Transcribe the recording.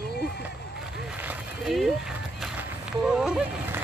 2, 3, 4.